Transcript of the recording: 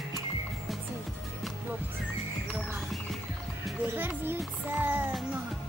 Оці хлопці рогами. Тепер б'ються ногами.